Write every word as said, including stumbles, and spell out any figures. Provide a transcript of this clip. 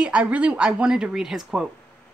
I really, I wanted to read his quote.